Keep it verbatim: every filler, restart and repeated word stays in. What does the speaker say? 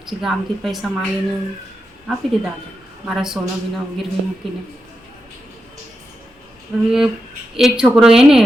પછી ગામથી પૈસા માંગીને આપી દીધા હતા, મારા સોના બીના ગીરવી મૂકીને. હવે એક છોકરો એને.